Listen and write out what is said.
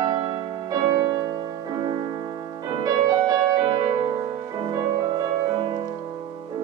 (no speech)